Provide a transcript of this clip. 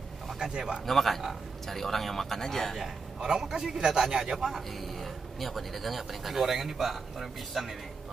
Nggak makan saya, Pak. Nggak makan? Ah. Cari orang yang makan aja. Iya. Orang makan sih kita tanya aja, Pak. Iya. Ini apa nih dagangnya, apa yang kanan? Ini gorengan nih, Pak. Goreng pisang ini.